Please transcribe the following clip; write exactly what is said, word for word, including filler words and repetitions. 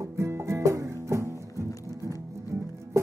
(no speech)